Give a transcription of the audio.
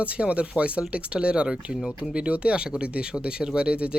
আছি আমাদের ফয়সাল টেক্সটাইলের আরও একটি নতুন ভিডিওতে। আশা করি দেশ ও দেশের বাইরে যে